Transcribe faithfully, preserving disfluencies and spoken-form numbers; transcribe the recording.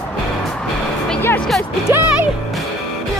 But yes, guys, today we